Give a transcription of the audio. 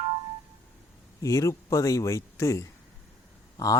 இருப்பதை வைத்து.